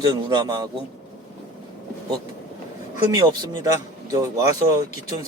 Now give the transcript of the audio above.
우람하고 뭐 흠이 없습니다. 저 와서 기촌.